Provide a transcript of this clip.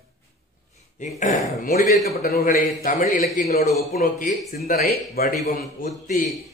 மொழிபெயர்க்கப்பட்ட நூல்களை தமிழ் இலக்கியங்களோடு ஒப்பு நோக்கி சிந்தனை, வடிவம், உத்தி,